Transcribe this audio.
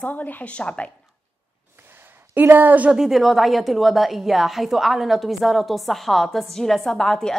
صالح الشعبين. إلى جديد الوضعية الوبائية، حيث أعلنت وزارة الصحة تسجيل 7.